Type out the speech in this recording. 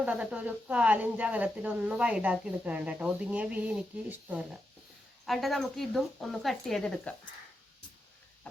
കൊണ്ടുവന്നിട്ട് ഒരു കാലിഞ്ച് അകലത്തിലൊന്ന് വൈഡാക്കി എടുക്കേണ്ട കേട്ടോ. ഒതുങ്ങിയ വി എനിക്ക് ഇഷ്ടമല്ല. എന്നിട്ട് നമുക്ക് ഇതും ഒന്ന് കട്ട് ചെയ്തെടുക്കാം.